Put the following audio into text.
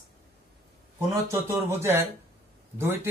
কোন চতুর্ভুজের দুইটি